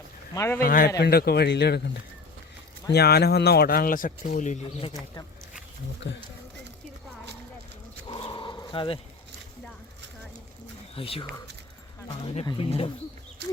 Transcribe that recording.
മഴ. ആനപ്പിണ്ടൊക്കെ വഴിയിൽ കിടക്കണ്ട്. ഞാനും വന്ന ഓടാനുള്ള ശക്തി പോലും ഇല്ല. കയറ്റം നമുക്ക്. അതെ, അയ്യോ, ആനപ്പിണ്ടം.